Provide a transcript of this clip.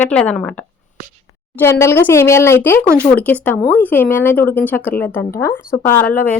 అనమాట. జనరల్గా సేమియాలను అయితే కొంచెం ఉడికిస్తాము. ఈ సేమియాలను అయితే ఉడికించక్కర్లేదంట. సో పాలల్లో.